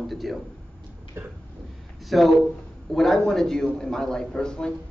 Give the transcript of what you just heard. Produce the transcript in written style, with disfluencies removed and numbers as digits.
To do. So what I want to do in my life personally